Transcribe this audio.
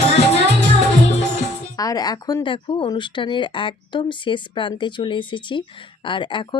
আর এখন দেখো অনুষ্ঠানের একদম শেষ প্রান্তে চলে এসেছি। আর এখন।